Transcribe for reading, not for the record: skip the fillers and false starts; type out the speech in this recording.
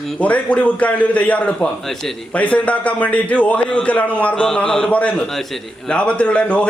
കുറെ കൂടി വിൽക്കാൻ വേണ്ടി ഒരു തയ്യാറെടുപ്പാണ്. പൈസ ഉണ്ടാക്കാൻ വേണ്ടിയിട്ട് ഓഹരി വിൽക്കലാണ് മാർഗം എന്നാണ് അവർ പറയുന്നത്. ലാഭത്തിലുള്ള ഓഹരി.